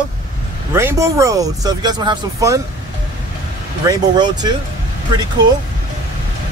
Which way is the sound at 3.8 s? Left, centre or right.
Centre.